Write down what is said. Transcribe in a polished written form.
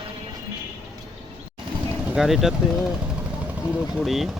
গাড়িটাতে পুরোপুরি।